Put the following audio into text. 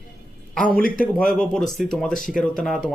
আওয়ামী লীগ থেকে ভয়াবহ পরিস্থিতি তোমাদের শিকার হতে না।